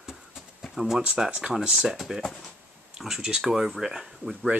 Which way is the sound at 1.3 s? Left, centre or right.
Right.